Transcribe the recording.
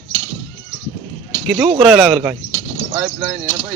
किती उकरायला लागेल काय? पाईपलाईन आहे ना.